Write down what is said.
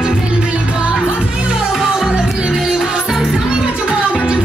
You really, really want. I'll tell you what I want, what I really, really want. So tell me what you want, what you